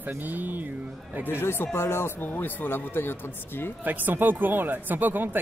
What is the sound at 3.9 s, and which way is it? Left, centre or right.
Speech, right.